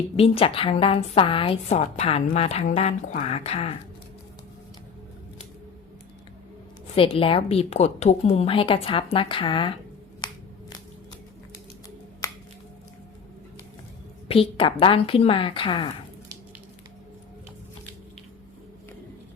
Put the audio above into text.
ริบบิ้นจากทางด้านซ้ายสอดผ่านมาทางด้านขวาค่ะ เสร็จแล้วบีบกดทุกมุมให้กระชับนะคะ พลิกกลับด้านขึ้นมาค่ะ